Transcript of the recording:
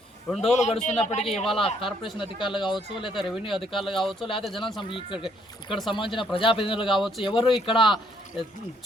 2 రోజులు గడుస్తున్నప్పటికీ ఇవాళ కార్పొరేషన్ అధికారులు కావచ్చు, లేదా రెవెన్యూ అధికారులు కావచ్చు, లేదా జనం ఇక్కడ సంబంధించిన ప్రజాప్రతినిధులు కావచ్చు, ఎవరు ఇక్కడ.